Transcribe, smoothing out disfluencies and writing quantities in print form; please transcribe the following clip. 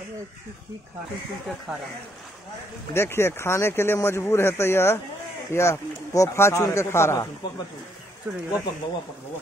देखिए खाने के लिए मजबूर है तो यह पोफा चुन के खा रहा।